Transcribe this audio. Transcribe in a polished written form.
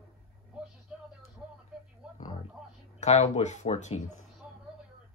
All right. Kyle Busch, 14th.